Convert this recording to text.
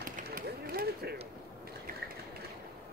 Where are you running to?